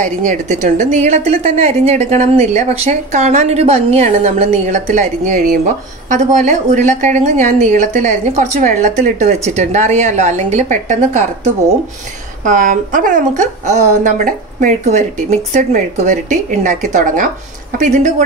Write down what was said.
അരിഞ്ഞെടുത്തിട്ടുണ്ട്. നീളത്തിൽ തന്നെ അരിഞ്ഞെടുക്കണം എന്നില്ല, പക്ഷെ കാണാനൊരു ഭംഗിയാണ് നമ്മൾ നീളത്തിൽ അരിഞ്ഞു കഴിയുമ്പോൾ. അതുപോലെ ഉരുളക്കിഴങ്ങ് ഞാൻ നീളത്തിൽ അരിഞ്ഞ് കുറച്ച് വെള്ളത്തിലിട്ട് വെച്ചിട്ടുണ്ട്, അറിയാമല്ലോ, അല്ലെങ്കിൽ പെട്ടെന്ന് കറുത്തു പോവും. അപ്പോൾ നമുക്ക് നമ്മുടെ മെഴുക്ക് പുരട്ടി, മിക്സഡ് മെഴുക്ക് പുരട്ടി ഉണ്ടാക്കി തുടങ്ങാം. അപ്പോൾ ഇതിന്റെ കൂടെ